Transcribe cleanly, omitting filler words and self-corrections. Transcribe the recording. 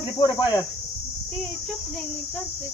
पोरे पायात. ते चपले मी करते.